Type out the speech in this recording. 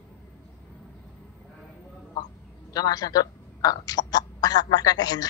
Oh, udah Mas, untuk Mas Kakek Hendro.